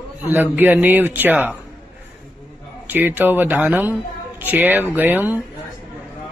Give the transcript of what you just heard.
लग्यनेव च चेतोवधानं चैव गयम।